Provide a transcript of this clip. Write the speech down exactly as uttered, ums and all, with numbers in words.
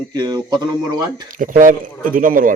কত নম্বর ওয়ার্ড? খোড়ার দু নম্বর ওয়ার্ড।